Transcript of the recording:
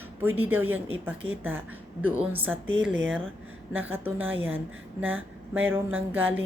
Pwede daw yang ipakita doon sa teller na katunayan na mayroon nang galing.